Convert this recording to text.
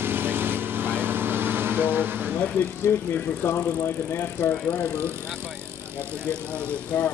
So you'll have to excuse me for sounding like a NASCAR driver after getting out of this car.